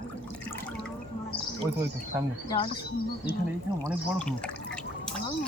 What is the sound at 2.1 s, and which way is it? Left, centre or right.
Speech, centre.